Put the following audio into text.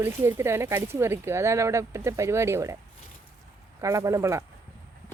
വിളിച്ചു വരുത്തിയിട്ട് അവനെ കടിച്ചു പറിക്കുക. അതാണ് അവിടെ ഇപ്പോഴത്തെ പരിപാടി. അവിടെ കളപണപള.